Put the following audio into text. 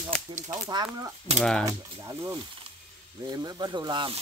Học thêm 6 tháng nữa. Và trả lương về mới bắt đầu làm.